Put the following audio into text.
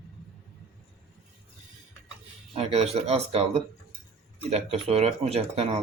Arkadaşlar az kaldı. Bir dakika sonra ocaktan aldım.